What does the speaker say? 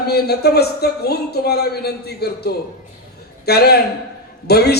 मी नतमस्तक होऊन तुम्हाला विनंती करतो, कारण भविष्य.